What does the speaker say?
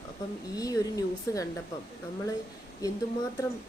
അപ്പം ഈ ഒരു ന്യൂസ് കണ്ടപ്പം നമ്മൾ എന്തുമാത്രം